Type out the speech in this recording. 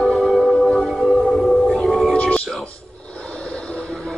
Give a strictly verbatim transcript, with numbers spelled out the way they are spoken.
And you're gonna get yourself.